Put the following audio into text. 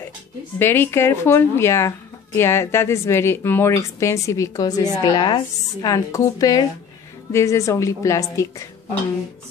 Very careful. Yeah, that is very more expensive because it's glass and copper. This is only plastic.